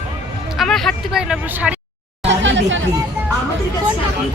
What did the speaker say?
আমার হাঁটতে পারি না শাড়ি। বিক্রি আমাদের কাছে।